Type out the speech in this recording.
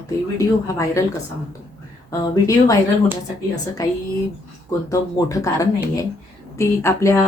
ते व्हिडिओ हा व्हायरल कसा होतो? व्हिडिओ व्हायरल होण्यासाठी असं काही कोणतं मोठं कारण नाही आहे. ती आपल्या.